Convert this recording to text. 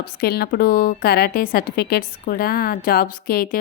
జాబ్స్కి వెళ్ళినప్పుడు karate certificates కూడా జాబ్స్కి అయితే.